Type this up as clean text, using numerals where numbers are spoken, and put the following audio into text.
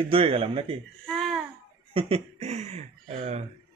বৃদ্ধ হয়ে গেলাম নাকি? হ্যাঁ।